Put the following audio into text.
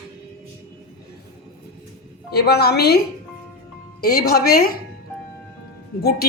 এবার আমি এইভাবে গুটি।